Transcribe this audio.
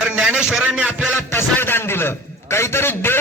तर ज्ञानेश्वरांनी आपल्याला पसायदान दिलं, काहीतरी देव.